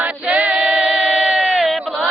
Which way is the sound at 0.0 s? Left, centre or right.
Right.